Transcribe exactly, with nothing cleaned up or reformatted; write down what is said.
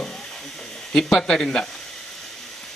ಇಪ್ಪತ್ತರಿಂದ.